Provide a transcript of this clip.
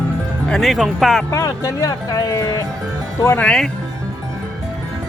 อันนี้ของป้าป้าจะเรียกไอ้ ตัวไหน?